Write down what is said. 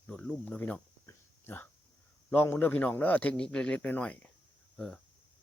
โดดลุ่มเนาะพี่น้อง ลองมึงเด้อพี่น้องเด้อเทคนิคเล็กๆน้อยๆ